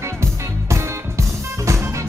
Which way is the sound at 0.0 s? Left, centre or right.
Right.